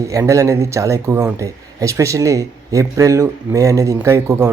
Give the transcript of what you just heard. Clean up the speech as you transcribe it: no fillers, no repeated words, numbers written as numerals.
ఎండలు అనేది చాలా ఎక్కువగా ఉంటాయి. ఎస్పెషల్లీ ఏప్రిల్, మే అనేది ఇంకా ఎక్కువగా.